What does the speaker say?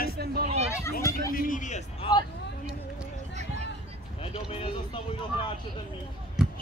Ten balón. Konstruktivní výjezd, ano. Ne, Domi, nezastavuj do hráče ten míč.